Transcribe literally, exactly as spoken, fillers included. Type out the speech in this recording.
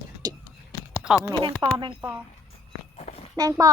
ของหนู นี่แมงปอแมงปอ แมงปอ